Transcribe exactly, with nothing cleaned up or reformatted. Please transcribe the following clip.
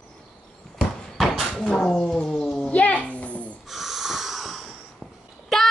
Oh. Yes!